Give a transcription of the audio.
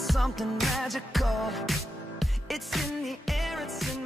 Something magical. It's in the air, it's in